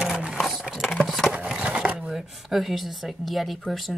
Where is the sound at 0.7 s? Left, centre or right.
Centre.